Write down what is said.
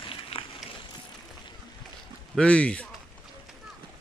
Move.